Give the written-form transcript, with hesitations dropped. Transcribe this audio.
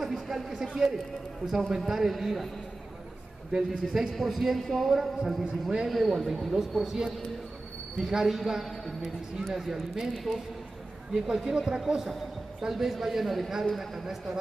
Fiscal que se quiere, pues aumentar el IVA del 16% ahora pues al 19% o al 22%, fijar IVA en medicinas y alimentos y en cualquier otra cosa. Tal vez vayan a dejar una canasta.